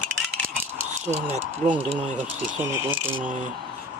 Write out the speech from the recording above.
โซแนกลงจังหน่อยครับสีโซแนกลงจังหน่อย